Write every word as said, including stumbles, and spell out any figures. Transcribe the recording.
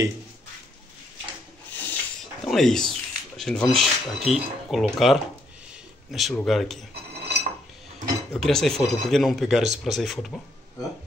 Então é isso. A gente vamos aqui colocar neste lugar aqui. Eu queria sair foto, por que não pegar isso para sair foto? Bom? Hã?